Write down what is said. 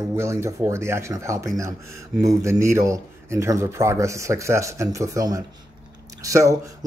Willing to forward the action of helping them move the needle in terms of progress, success, and fulfillment. So